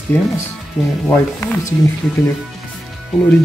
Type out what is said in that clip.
Temas. Tem o icon, significa que ele é colorido.